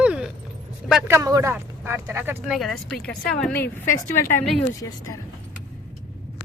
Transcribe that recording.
బతుకమ్మ కూడా ఆడతారు. అక్కడ ఉన్నాయి కదా స్పీకర్స్, అవన్నీ ఫెస్టివల్ టైంలో యూజ్ చేస్తారు.